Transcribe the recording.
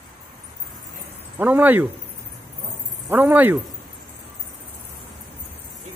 Ono mlayu? Ono mlayu?